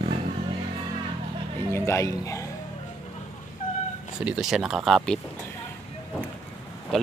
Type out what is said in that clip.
Yun yung guying. So dito siya nakakapit.